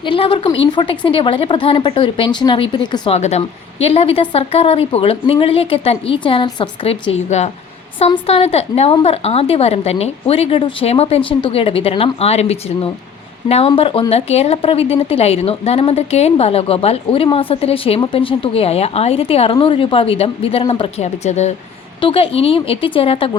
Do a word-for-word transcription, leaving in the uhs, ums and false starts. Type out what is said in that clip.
എല്ലാവർക്കും ഇൻഫോടെക്സിന്റെ വളരെ പ്രധാനപ്പെട്ട ഒരു പെൻഷൻ അറിയിപ്പിലേക്ക് സ്വാഗതം. എല്ലാവിധ സർക്കാർ അറിയിപ്പുകളും നിങ്ങളിലേക്കെത്താൻ ഈ ചാനൽ സബ്സ്ക്രൈബ് ചെയ്യുക. സംസ്ഥാനത്ത് നവംബർ ആദ്യവാരം തന്നെ ഒരു ഗഡു ക്ഷേമ പെൻഷൻ തുകയുടെ വിതരണം ആരംഭിച്ചിരുന്നു. നവംബർ ഒന്ന് കേരളപ്പിറവി ദിനത്തിലായിരുന്നു ധനമന്ത്രി കെ എൻ ബാലഗോപാൽ ഒരു മാസത്തിലെ ക്ഷേമ പെൻഷൻ തുകയായ ആയിരത്തി അറുന്നൂറ് രൂപ വീതം വിതരണം പ്രഖ്യാപിച്ചത്. തുക ഇനിയും എത്തിച്ചേരാത്ത.